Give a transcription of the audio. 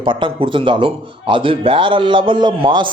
பட்டம் கொடுத்திருந்தாலும் அது வேற லெவலில் மாஸ்.